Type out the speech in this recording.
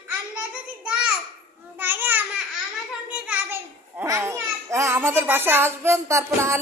আমরা যদি যাই তাহলে আমার সঙ্গে যাবেন। হ্যাঁ, আমাদের বাসায় আসবেন, তারপর।